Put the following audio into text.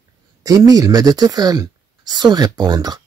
إيميل، ماذا تفعل؟ Sans répondre.